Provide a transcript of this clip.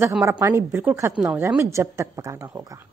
तक हमारा पानी बिल्कुल ख़त्म ना हो जाए, हमें जब तक पकाना होगा।